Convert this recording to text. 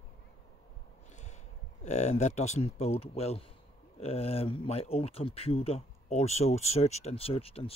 And that doesn't bode well. My old computer also searched and searched and